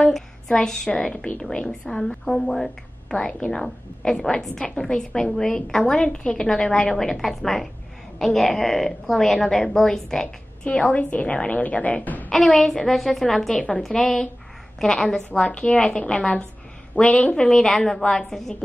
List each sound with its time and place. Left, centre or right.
0.0 s a sound: centre
0.6 s a woman's voice: centre
1.1 s a woman's voice: left; by 10.2 s centre
10.2 s a woman's voice: left
12.3 s a woman's voice: centre
13.6 s a woman's voice: left
13.8 s a woman's voice: centre